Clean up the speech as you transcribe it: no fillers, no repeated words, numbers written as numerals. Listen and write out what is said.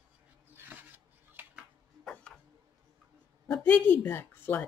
A piggyback flight.